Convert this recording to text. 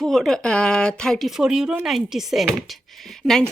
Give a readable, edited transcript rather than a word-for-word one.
€34 90 cent.